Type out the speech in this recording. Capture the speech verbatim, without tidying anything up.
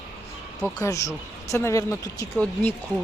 Покажу. Це, мабуть, тут тільки одні кури.